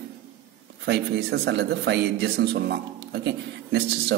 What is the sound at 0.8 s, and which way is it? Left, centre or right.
A man's voice, right.